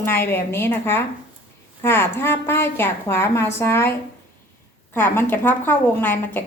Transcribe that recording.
ในแบบนี้นะคะ ค่ะ ถ้าป้ายจากขวามาซ้าย ค่ะ มันจะพับเข้าวงในมันจะ